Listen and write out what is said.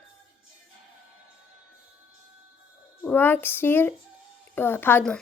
Vaxir, pardon.